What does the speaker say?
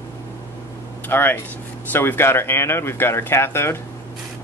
Alright, so we've got our anode, we've got our cathode.